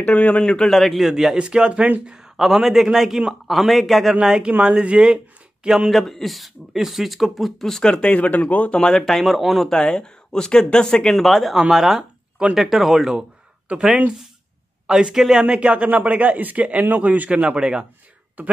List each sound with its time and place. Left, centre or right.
0.0 s speech: left
0.4 s a man's voice: centre
2.1 s speech: centre
4.2 s a man's voice: centre
5.9 s speech: centre
7.8 s speech: left
8.9 s speech: centre
9.7 s speech: centre
11.1 s speech: centre
11.7 s a sound: centre
12.5 s speech: centre
13.7 s a man's voice: centre
15.4 s a man's voice: right
17.4 s a man's voice: centre